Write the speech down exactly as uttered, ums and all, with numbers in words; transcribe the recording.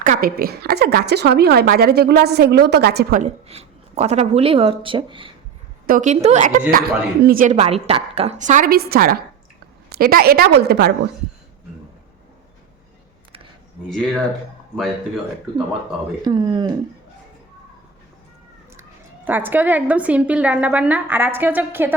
পেঁপে। আচ্ছা, গাছে সবই হয়, বাজারে যেগুলো আসে সেগুলোও তো গাছে ফলে, কথাটা ভুলই হচ্ছে তো, কিন্তু একটা নিজের বাড়ির। নিজের বাড়ির টাটকা, সার্ভিস ছাড়া, এটা এটা বলতে পারবো। নিজের আর বাজার থেকে একটু তফাৎ হবে। হুম। তো আজকে হচ্ছে একদম সিম্পল রান্না বান্না, আর আজকে হচ্ছে খেতে।